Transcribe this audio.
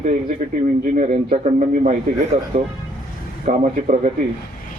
ते executive engineer यांच्याकडनं मी माहिती घेत असतो कामाची प्रगती.